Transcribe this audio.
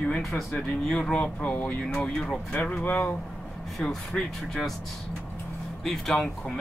You're interested in Europe or you know Europe very well, feel free to just leave down